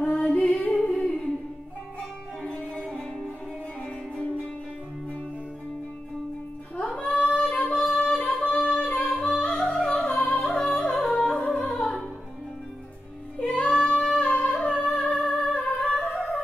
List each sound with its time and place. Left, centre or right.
0.0 s music: left
2.4 s music: left
6.8 s singing: left
7.6 s singing: centre
8.0 s music: left
8.4 s yodeling: left
9.9 s music: left
13.4 s music: left